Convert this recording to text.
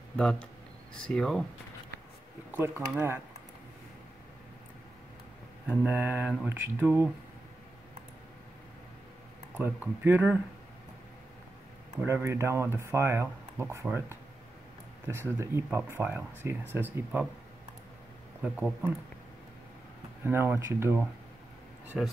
.co. You click on that, and then what you do, click computer, whatever you download the file, look for it. This is the EPUB file. See, it says EPUB. Click open, and now what you do, it says